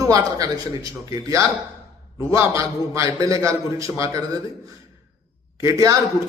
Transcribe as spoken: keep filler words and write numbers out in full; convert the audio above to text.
Water connection ఇచ్చిన కేటీఆర్. నువ్వా మా మా ఎమ్మెల్యే గారి గురించి మాట్లాడేది? కేటీఆర్ గుర్తు.